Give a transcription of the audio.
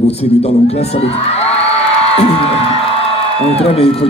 Című dalunk lesz, amit reméljük, hogy